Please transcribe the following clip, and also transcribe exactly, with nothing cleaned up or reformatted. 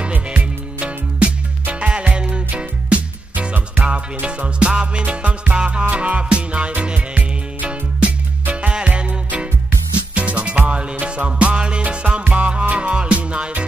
Ellen. Some starving, some starving, some starving, I say. Ellen. Some balling, some balling, some balling, I say.